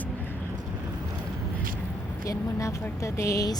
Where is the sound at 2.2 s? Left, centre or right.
Left.